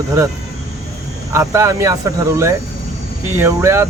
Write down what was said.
धरत आता आम्ही असं ठरवलं आहे की एवढ्या.